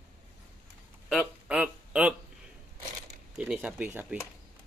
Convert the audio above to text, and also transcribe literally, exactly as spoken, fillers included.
Up, up, up. Ini sapi, sapi.